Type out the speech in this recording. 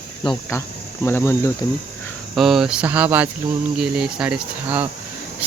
नव्हता, तुम्हाला म्हणलं होतं मी. 6 वाजून गेले, 6:30.